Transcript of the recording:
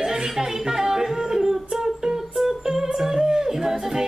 He was a